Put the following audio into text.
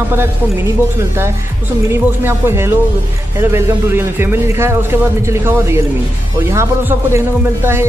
पर आपको mini box मिलता है। उस मिनी बॉक्स में आपको hello hello welcome to Realme family लिखा है और उसके बाद नीचे लिखा हुआ रियलमी। और यहाँ पर दोस्तों आपको देखने को मिलता है।